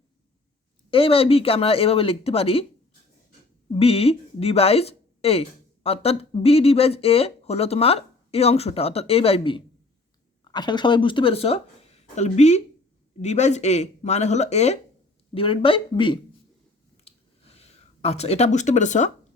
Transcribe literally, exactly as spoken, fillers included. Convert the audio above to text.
এ by বিকে আমরা এভাবে লিখতে পারি বি ডিভাইড এ, অর্থাৎ বি ডিভাইড এ হলো তোমার এই অংশটা, অর্থাৎ এ বাই বি। আশা করি সবাই বুঝতে পেরেছো। তাহলে বি ডিভাইড এ মানে হলো এ divided by B. আচ্ছা, এটা বুঝতে পেরেছ।